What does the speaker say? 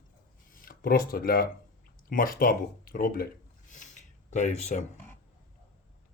Просто для масштабу роблять. Та і все.